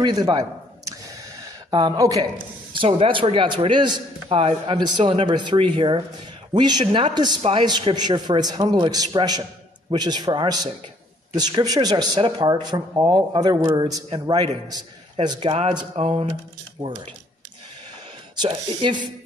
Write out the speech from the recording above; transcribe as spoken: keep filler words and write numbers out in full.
Read the Bible. Um, okay, so that's where God's Word is. Uh, I'm still in number three here. We should not despise Scripture for its humble expression, which is for our sake. The Scriptures are set apart from all other words and writings as God's own word. So if